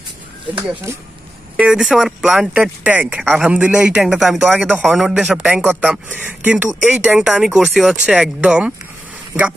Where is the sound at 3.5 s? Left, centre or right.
Centre.